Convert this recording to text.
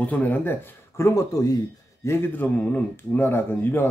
보소매인데 그런 것도 이 얘기 들어보면은 우리나라 그 유명한.